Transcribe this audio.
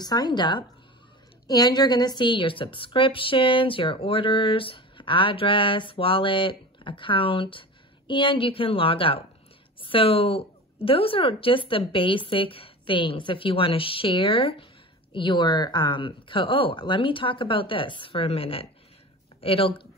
Signed up, and you're gonna see your subscriptions, your orders, address, wallet, account, and you can log out. So those are just the basic things. If you wanna share your, oh, let me talk about this for a minute. It'll